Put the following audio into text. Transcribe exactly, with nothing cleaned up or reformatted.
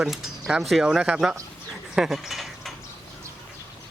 ถามเสียวนะครับเนาะ